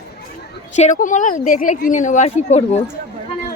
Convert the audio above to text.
সেরকম হলে দেখলে কিনে নেবো, আর কি করবো।